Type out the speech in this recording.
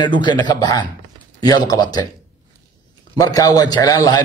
Dhulkeenna ka baxaan iyaad u qabateen. Markaa waan jeclaan lahaa.